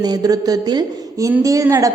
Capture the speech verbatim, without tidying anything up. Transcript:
നേതൃത്വത്തിൽ ഇന്ത്യയിൽ.